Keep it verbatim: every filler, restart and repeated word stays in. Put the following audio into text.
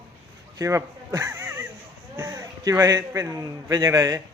คิดว่า คิดว่าเฮ็ดเป็นเป็นจังได?